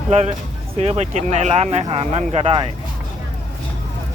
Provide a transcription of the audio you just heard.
แล้วซื้อไปกินในร้านอาหารนั่นก็ได้